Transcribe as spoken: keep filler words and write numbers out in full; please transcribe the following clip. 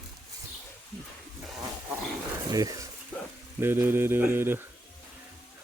Duh, duh, duh, duh, duh, duh.